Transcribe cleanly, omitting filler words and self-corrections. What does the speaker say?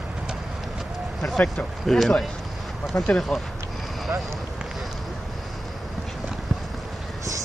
Perfecto, eso es. Bastante mejor.